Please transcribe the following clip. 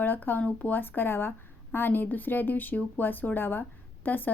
फळं खाऊन उपवास करावा आणि दुसऱ्या दिवशी उपवास सोडावा. तसंच.